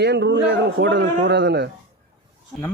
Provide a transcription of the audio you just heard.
ಏನು ರೂಲ್ ಅದನ್ನ ಕೊಡ್ರಿ, ಅದನ್ನ ತೋರಿ ಅದನ್ನ.